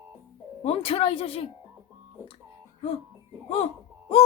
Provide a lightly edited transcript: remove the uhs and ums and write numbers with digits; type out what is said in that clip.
멈춰라, 이 자식! 어, 어, 어!